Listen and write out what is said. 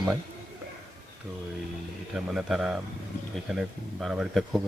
তো এটা মানে তারা এখানে বাড়াবাড়িতে খুব।